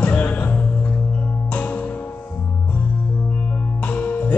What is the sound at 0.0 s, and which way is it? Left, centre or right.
Music, centre.